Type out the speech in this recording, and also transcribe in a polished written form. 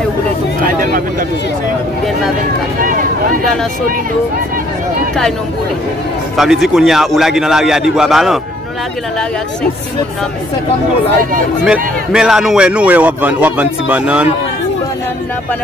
Yo boule tout kay. Delma 24 ou soti? Delma 24. Anndan nan Solino, tout kay nou boule. Sa vle di kounye a ou lage nan lari a de bwa balan? Nou lage nan lari ak 5 timoun nan men. Men la nou wè w ap vann ti bannann. Ti bannann nan.